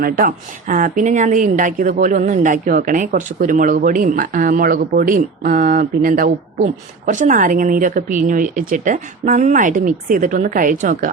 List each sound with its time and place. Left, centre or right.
0.0 s speech: right